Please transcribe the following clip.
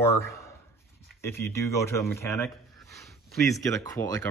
Or if you do go to a mechanic, please get a quote, like a